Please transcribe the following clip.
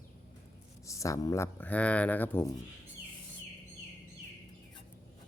สำหรับ 5 นะครับผม